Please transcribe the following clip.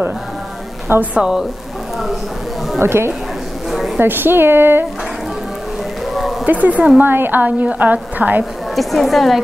Of Seoul. Okay, so here, this is my new art type. This is like